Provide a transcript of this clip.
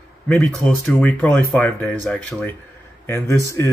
Maybe close to a week, probably 5 days actually. And this